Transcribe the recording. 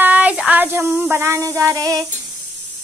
Guys, आज हम बनाने जा रहे हैं।